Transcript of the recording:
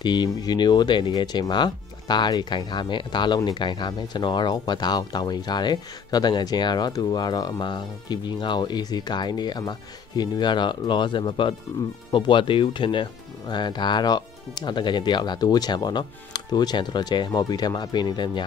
ဒီယူနီယိုတဲ့နေတဲ့အချိန်မှာ အသားတွေကင်ထားမယ် အသားလုံးတွေကင်ထားမယ်။ ကျွန်တော်ကတော့ဝက်သားကိုတာဝန်ယူထားတယ်။ ကျွန်တော်တငယ်ချင်းကတော့ သူကတော့အမကီပီငါ့ကို AC ကင်နေ အမယူနီကတော့လောဆယ်မပတ်မပွက်သေးဘူးထင်တယ်။ အဲဒါကတော့နောက်တငယ်ချင်းတယောက်လာ သူ့ချံပေါ့နော်။ သူ့ချံတော်တော်ကျဲ မော်ဘီထဲမှာအပင်တွေလည်းများ။